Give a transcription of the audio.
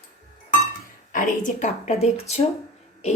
আর এই যে কাপটা দেখছো, এই